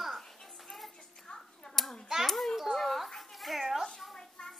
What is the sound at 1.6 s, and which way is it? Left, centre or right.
Hands, centre.